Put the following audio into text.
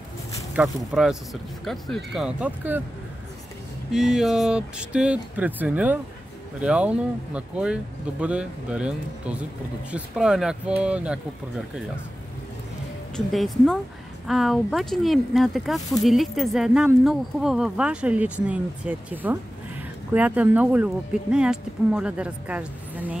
Както го правя с сертификатите и така нататък. И ще преценя реално на кой да бъде дарен този продукт. Ще си правя някаква проверка и аз. Чудесно. Обаче ни така споделихте за една много хубава ваша лична инициатива, която е много любопитна и аз ще помоля да разкажете за нея.